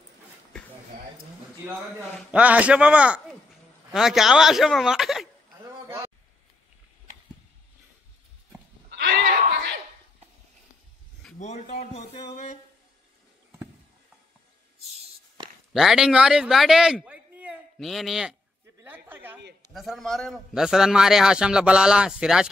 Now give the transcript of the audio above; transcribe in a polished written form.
हाँ हाशम मामा, हाँ क्या हुआ हाशम मामा? बोल्ट आउट होते हुए। बैटिंग वारिस बैटिंग नहीं है, नहीं है। 10 रन मारे। 10 रन मारे हाशम बलाला सिराज।